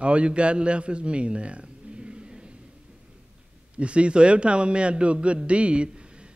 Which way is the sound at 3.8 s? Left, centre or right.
Right.